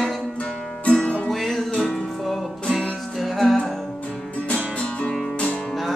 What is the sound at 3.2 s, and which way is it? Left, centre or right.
Music, centre.